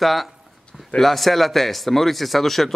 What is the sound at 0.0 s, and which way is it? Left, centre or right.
Speech, centre.